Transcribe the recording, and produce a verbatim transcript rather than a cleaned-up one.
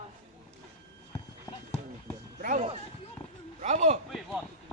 Браво! Браво!